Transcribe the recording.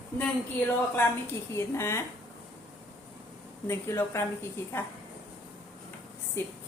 1 กิโลกรัมมีกี่ขีดนะ 1 กิโลกรัมมีกี่ขีดคะ10